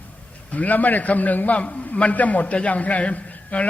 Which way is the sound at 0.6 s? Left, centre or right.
Left.